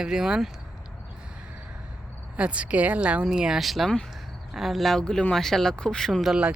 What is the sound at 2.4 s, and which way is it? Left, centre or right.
Speech, right.